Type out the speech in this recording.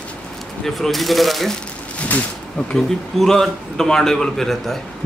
ये फिरोजी कलर आ गया, जो कि पूरा डिमांडेबल पे रहता है।